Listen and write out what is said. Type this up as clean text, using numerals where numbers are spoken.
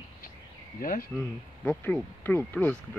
Widziałeś? Mhm. Bo plusk był.